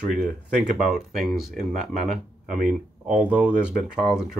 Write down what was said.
To think about things in that manner. I mean, although there's been trials and